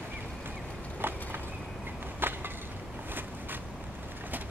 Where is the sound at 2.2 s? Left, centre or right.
Right.